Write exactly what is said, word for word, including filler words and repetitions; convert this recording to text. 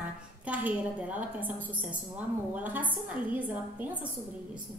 carreira dela, ela pensa no sucesso no amor, ela racionaliza, ela pensa sobre isso.